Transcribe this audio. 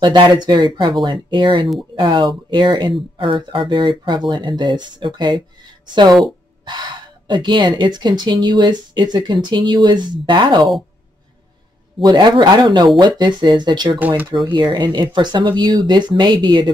But that is very prevalent. Air and earth are very prevalent in this, okay? So again, it's continuous. It's a continuous battle. Whatever, I don't know what this is that you're going through here. And for some of you, this may be a